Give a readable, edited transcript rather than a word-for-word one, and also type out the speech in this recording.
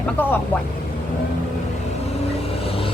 มันก็ออกบ่อย